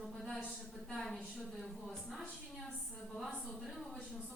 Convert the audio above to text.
Подальше питання щодо його оснащення з балансоутримувачем.